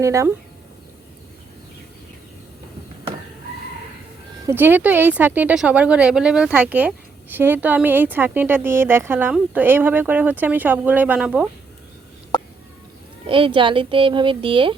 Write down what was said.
নিলাম। যেহেতু এই ছাঁকনিটা সবার ঘরে অ্যাভেলেবেল থাকে, সেহেতু আমি এই ছাঁকনিটা দিয়ে দেখালাম। তো এইভাবে করে হচ্ছে আমি সবগুলোই বানাবো। এই জালিতে এইভাবে দিয়ে।